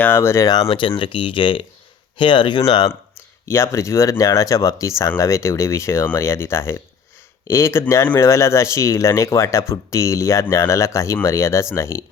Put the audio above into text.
सियावर रामचंद्र की जय. हे अर्जुना, या पृथ्वीवर ज्ञानाच्या बाबतीत सांगावे तेवढे विषय अमर्यादित आहेत. एक ज्ञान मिळवायला जाशील, अनेक वाटा फुटतील. या ज्ञानाला काही मर्यादाच नाही.